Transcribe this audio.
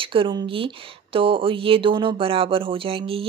करूँगी तो ये दोनों बराबर हो जाएंगे।